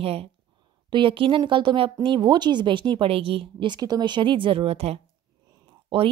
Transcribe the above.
है तो यकीनन कल तुम्हें अपनी वो चीज़ बेचनी पड़ेगी जिसकी तुम्हें शदीद ज़रूरत है। और।